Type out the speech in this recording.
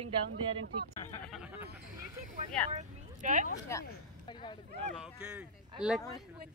Down there and take. Yeah. Good? Yeah. Okay. Look.